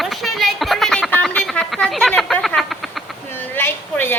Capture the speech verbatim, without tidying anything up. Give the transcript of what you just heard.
অবশ্যই লাইক করবেন। এই কামড়ির হাত খাওয়ার জন্য একটা হাত লাইক করে যাবেন।